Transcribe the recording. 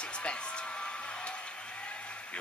Its best.